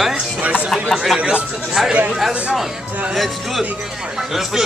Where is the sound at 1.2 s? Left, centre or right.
Right.